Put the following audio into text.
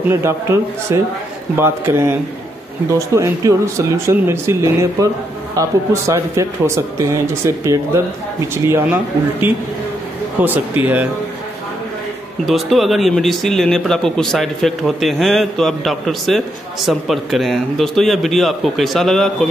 अपने डॉक्टर से बात करें। दोस्तों, empty oral solution medicine लेने पर आपको कुछ साइड इफ़ेक्ट हो सकते हैं, जैसे पेट दर्द, मिचली आना, उल्टी हो सकती है। दोस्तों, अगर ये मेडिसिन लेने पर आपको कुछ साइड इफ़ेक्ट होते हैं तो आप डॉक्टर से संपर्क करें। दोस्तों, यह वीडियो आपको कैसा लगा?